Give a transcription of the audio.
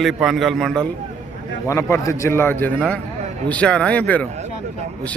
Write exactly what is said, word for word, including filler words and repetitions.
పాన్గల్ మండల్, వనపర్తి జిల్లాకు చెందిన ఉషానా? ఏం పేరు? ఉషా.